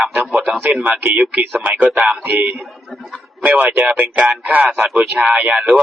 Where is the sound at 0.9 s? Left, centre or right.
Right.